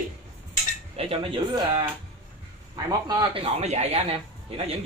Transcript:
Để cho nó giữ mai mốt nó cái ngọn nó dài ra anh em thì nó vẫn.